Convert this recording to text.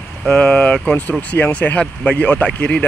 Konstruksi yang sehat bagi otak kiri.